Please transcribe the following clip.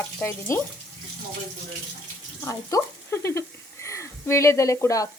ಹಾಕ್ತಾಯಿದ್ದೀನಿ. ಆಯಿತು, ವೀಳ್ಯದೆಲೆ ಕೂಡ.